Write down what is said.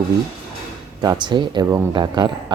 খুবই কাছে এবং ঢাকার।